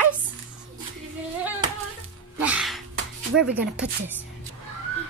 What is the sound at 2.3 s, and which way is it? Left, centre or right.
Music, centre.